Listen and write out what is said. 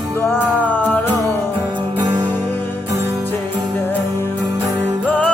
သွားတော့မင်းချိန်တန်ရင်မင်းကို။